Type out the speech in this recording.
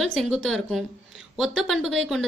செங்குத்தா இருக்கும். ஒத்த பண்புகளை கொண்ட